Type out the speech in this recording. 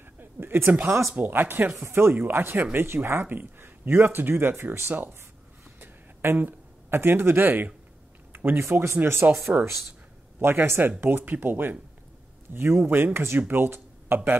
It's impossible. I can't fulfill you. I can't make you happy. You have to do that for yourself. And at the end of the day, when you focus on yourself first, like I said, both people win. You win because you built a better